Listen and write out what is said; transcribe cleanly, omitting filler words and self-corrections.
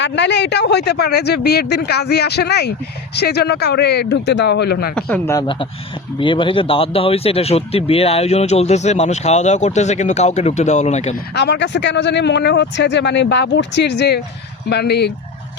আর নাইলে এটাও হইতে পারে যে বিয়ের দিন কাজই আসে নাই, সেই জন্য কাউরে ঢুকতে দেওয়া হলো না আর কি। না না, বিয়ে বাড়িতে দাওয়াত দেওয়া হয়েছে এটা সত্যি, বিয়ের আয়োজনও চলতেছে, মানুষ খাওয়া দাওয়া করতেছে, কিন্তু কাউকে ঢুকতে দেওয়া হলো না কেন? আমার কাছে কেন জানি মনে হচ্ছে যে মানে বাবুর্চির যে মানে